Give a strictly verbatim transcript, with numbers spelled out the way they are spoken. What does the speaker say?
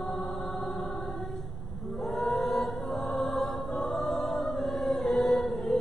Breath of the living.